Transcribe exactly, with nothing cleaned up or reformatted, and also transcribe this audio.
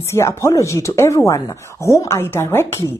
Sincere apology to everyone whom I directly